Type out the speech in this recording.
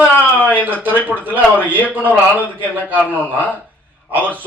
என்ற திரைப்படத்தில் அவர் இயக்குனர் ஆனதுக்கு என்ன காரணம்னா, அவர்.